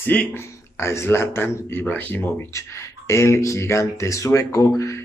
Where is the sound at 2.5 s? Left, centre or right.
Left.